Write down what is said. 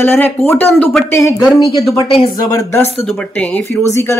Colour है, cotton दुपट्टे हैं, गर्मी के दुपट्टे हैं, जबरदस्त दुपट्टे हैं। ये फिरोजी कलर।